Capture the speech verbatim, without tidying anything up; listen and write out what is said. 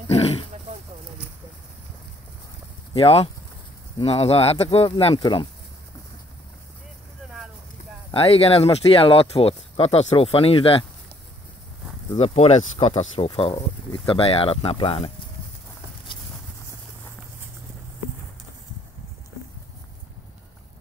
Ja, na az a, hát akkor nem tudom. Hát igen, ez most ilyen lat volt. Katasztrófa nincs, de ez a por, ez katasztrófa itt a bejáratnál pláne.